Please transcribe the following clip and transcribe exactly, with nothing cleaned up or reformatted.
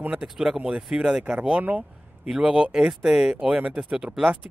Una textura como de fibra de carbono y luego este, obviamente este otro plástico.